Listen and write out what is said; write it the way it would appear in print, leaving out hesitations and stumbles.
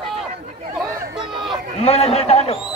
Muhammad Nasir Chandio.